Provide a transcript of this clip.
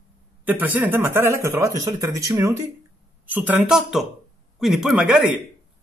Del presidente Mattarella, che ho trovato in soli 13 minuti su 38. Quindi poi magari.